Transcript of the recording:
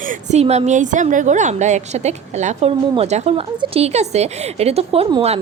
সীমামি আইছে আমরা ঘরে, আমরা একসাথে খেলা করমু, মজা করমু। আমি ঠিক আছে, এটা তো করমু। আমি।